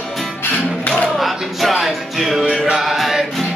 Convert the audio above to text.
I've been trying to do it right.